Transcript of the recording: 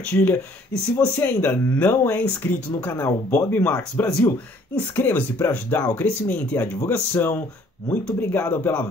E se você ainda não é inscrito no canal Bob Max Brasil, inscreva-se para ajudar o crescimento e a divulgação. Muito obrigado pela